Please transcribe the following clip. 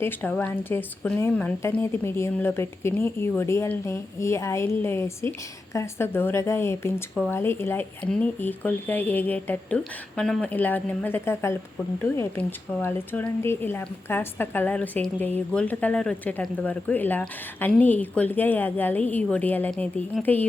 Stove on చేసుకుని మంట అనేది మీడియంలో పెట్టుకుని ఈ వడియాల్ని ఈ ఆయిల్లో వేసి కాస్త దూరగా వేపించుకోవాలి. ఇలా అన్నీ ఈక్వల్గా వేగేటట్టు మనము ఇలా నెమ్మదిగా కలుపుకుంటూ వేపించుకోవాలి. చూడండి, ఇలా కాస్త కలర్ చేంజ్ అయ్యి గోల్డ్ కలర్ వచ్చేటంత వరకు ఇలా అన్నీ ఈక్వల్గా వేగాలి ఈ వడియాలు అనేది. ఇంకా ఈ